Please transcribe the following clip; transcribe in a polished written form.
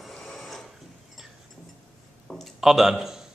All done.